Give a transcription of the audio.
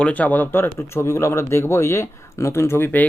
বলেছে আবহাওয়া দপ্তর। একটু ছবিগুলো আমরা দেখবো। এই যে নতুন ছবি পেয়ে।